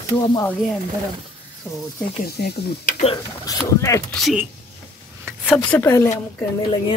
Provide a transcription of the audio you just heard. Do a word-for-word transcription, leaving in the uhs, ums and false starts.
सो हम आ गए हैं अंदर अब। सो चेक करते हैं कबूतर। So let's see, सबसे पहले हम करने लगे हैं।